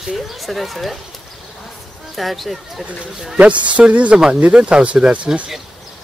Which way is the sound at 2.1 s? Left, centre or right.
Centre.